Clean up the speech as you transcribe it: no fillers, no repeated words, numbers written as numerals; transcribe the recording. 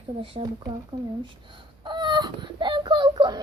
Arkadaşlar bu kalkamıyormuş. Ah, ben kalkamıyorum.